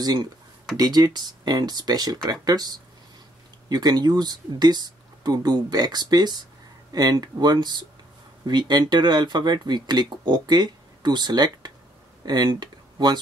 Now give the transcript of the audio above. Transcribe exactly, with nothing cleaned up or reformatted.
Using digits and special characters. You can use this to do backspace, and once we enter an alphabet we click OK to select, and once